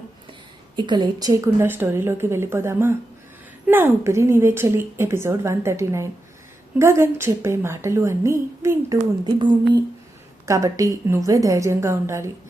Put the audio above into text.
ఇక లేట్ చేయకుండా స్టోరీలోకి వెళ్ళిపోదామా? నా ఊపిరి నీవే చెలి ఎపిసోడ్ 139. గగన్ చెప్పే మాటలు అన్నీ వింటూ ఉంది భూమి. కాబట్టి నువ్వే ధైర్యంగా ఉండాలి.